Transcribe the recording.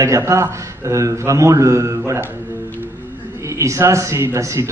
À part, vraiment le voilà. Et ça, c'est.